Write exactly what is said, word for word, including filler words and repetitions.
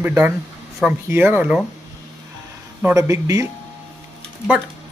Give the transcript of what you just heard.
Be done from here alone, not a big deal, but.